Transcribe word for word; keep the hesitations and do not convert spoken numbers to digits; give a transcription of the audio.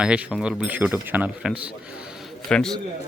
Mahesh Ongole Bulls YouTube channel friends. Friends.